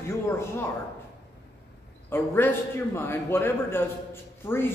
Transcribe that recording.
Your heart, arrest your mind, whatever it does, freeze.